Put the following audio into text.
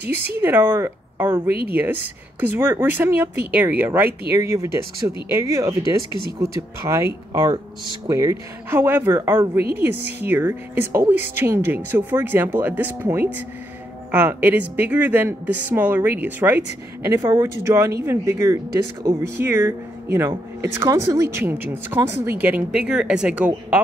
Do you see that our radius, because we're summing up the area, right? The area of a disk. So the area of a disk is equal to pi r squared. However, our radius here is always changing. So for example, at this point, it is bigger than the smaller radius, right? And if I were to draw an even bigger disk over here, you know, it's constantly changing. It's constantly getting bigger as I go up.